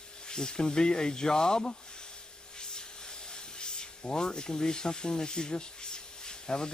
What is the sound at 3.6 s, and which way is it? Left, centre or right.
Speech, left.